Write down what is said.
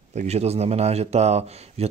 Takže to znamená, že